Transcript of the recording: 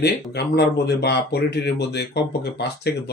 গামলার মধ্যে বা পলিথিনের মধ্যে কমপক্ষে 5 থেকে